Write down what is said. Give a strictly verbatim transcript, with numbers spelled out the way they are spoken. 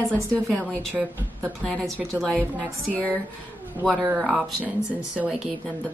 Let's do a family trip. The plan is for July of next year. What are our options? And so I gave them the